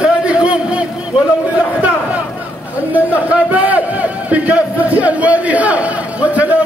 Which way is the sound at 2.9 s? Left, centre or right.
Centre.